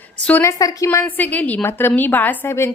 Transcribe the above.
सोन्यासारखी माणसे गेली, मात्र मी बाळासाहेब.